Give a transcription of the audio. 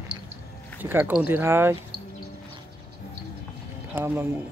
ជាការកូនទៀតហើយ ផើមឡើង។